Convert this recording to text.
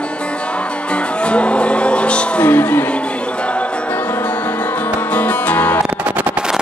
Ποιος τη γη μιλά.